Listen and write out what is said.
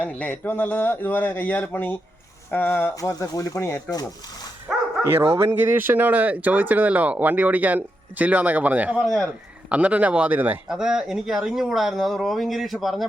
ഞാനില്ല. ഏറ്റവും നല്ലത് ഇതുപോലെ കയ്യാലപ്പണി പോലത്തെ കൂലിപ്പണി ഏറ്റവും നല്ലത്. ഈ റോബിൻ ഗിരീഷിനോട് ചോദിച്ചിരുന്നല്ലോ വണ്ടി ഓടിക്കാൻ ചെല്ലുവാന്നൊക്കെ പറഞ്ഞേ. പറഞ്ഞായിരുന്നു. എന്നിട്ട് തന്നെ പോകാതിരുന്നേ? അത് എനിക്ക് അറിഞ്ഞുകൂടായിരുന്നു. അത് റോബിൻ ഗിരീഷ് പറഞ്ഞ.